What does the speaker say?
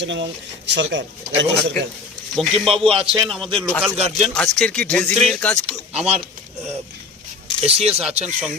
এবং সরকার, রাজ্য সরকার। বঙ্কিমবাবু আছেন, আমাদের লোকাল গার্জেন। আজকের কি ড্রেজিং এর কাজ? আমার এসিএস আছেন সঙ্গে।